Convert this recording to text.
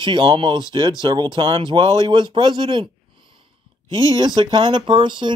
She almost did several times while he was president. He is the kind of person.